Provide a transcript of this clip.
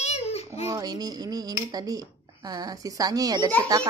Oh, ini tadi sisanya ya dari cetakan.